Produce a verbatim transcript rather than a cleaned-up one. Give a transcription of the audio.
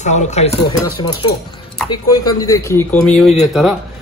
触る回数を減らしましょう。で、こういう感じで切り込みを入れたら、